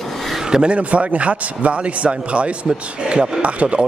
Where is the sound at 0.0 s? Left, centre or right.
Centre.